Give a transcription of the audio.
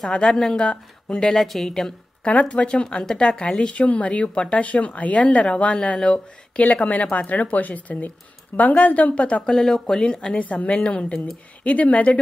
సాధారణంగా ఉండేలా చేయటం, కణత్వచం అంతటా కాల్షియం మరియు పొటాషియం అయాన్ల రవాణాలో కీలకమైన పాత్రను పోషిస్తుంది. బంగాళదుంప తొక్కలలో కొలిన్ అనే సమ్మేళనం ఉంటుంది. ఇది మెదడు